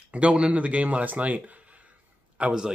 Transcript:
Going into the game last night, I was like,